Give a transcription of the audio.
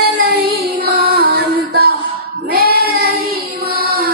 नहीं मानता, मैं नहीं।